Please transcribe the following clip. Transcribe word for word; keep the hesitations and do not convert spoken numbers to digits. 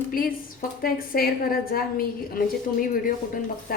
Please फक्त एक share करत जा. मी म्हणजे तुम्ही व्हिडिओ कुठून बघता.